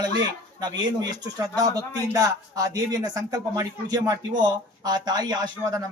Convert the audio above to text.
ನಾವೇನು ಎಷ್ಟು ಶ್ರದ್ಧಾ ಭಕ್ತಿಯಿಂದ ಆ ದೇವಿಯನ್ನ ಸಂಕಲ್ಪ ಮಾಡಿ ಪೂಜೆ ಮಾಡ್ತೀವೋ ಆ ತಾಯಿ ಆಶೀರ್ವಾದ ನಮ್ಮ.